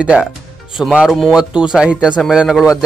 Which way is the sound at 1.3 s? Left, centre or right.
Centre.